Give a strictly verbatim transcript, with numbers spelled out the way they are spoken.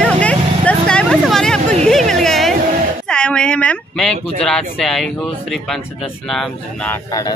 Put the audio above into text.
हो गए सब्सक्राइबर्स हमारे आपको यही मिल गए हैं। आए हुए हैं मैम। मैं गुजरात से आई हूँ, श्री पंचदशनाम जूना अखाड़ा।